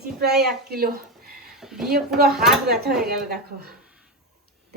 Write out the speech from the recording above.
প্রায় 1 কিলো দিয়ে পুরো হাত ব্যথা হয়ে গেল দেখো।